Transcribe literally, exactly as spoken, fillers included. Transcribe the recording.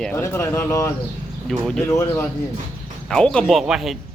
ตอนนี้กำลังนอนรออยู่ อยู่อยู่ ไม่รู้เลยว่าที่ เอาก็บอกว่าให้